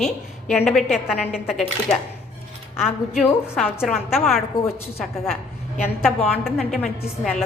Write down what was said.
ఎండబెట్టేస్తానండి ఇంత గట్టిగా. ఆ గుజ్జు సంవత్సరం అంతా వాడుకోవచ్చు చక్కగా. ఎంత బాగుంటుందంటే మంచి స్మెల్.